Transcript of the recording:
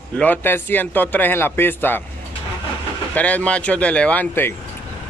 Lote 103 en la pista. Tres machos de levante.